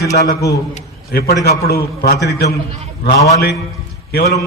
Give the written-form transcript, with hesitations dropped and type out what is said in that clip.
జిల్లాలకు ఎప్పటికప్పుడు ప్రాతినిధ్యం రావాలి. కేవలం.